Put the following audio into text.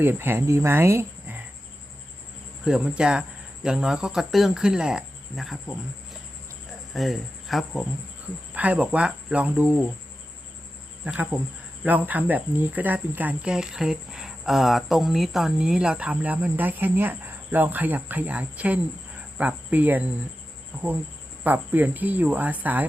ลี่ยนแผนดีไหม เผื่อมันจะอย่างน้อยก็กระเตื้องขึ้นแหละนะครับผม เออครับผมไพ่บอกว่าลองดู นะครับผมลองทำแบบนี้ก็ได้เป็นการแก้เคล็ด ตรงนี้ตอนนี้เราทำแล้วมันได้แค่เนี้ยลองขยับขยายเช่น ปรับเปลี่ยน ฮวงปรับเปลี่ยนที่อยู่อาศัย